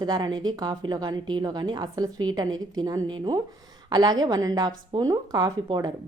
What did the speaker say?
పంచదార అనేది కాఫీలో కానీ టీలో కానీ అసలు స్వీట్ అనేది తినను నేను. అలాగే 1.5 spoon coffee powder.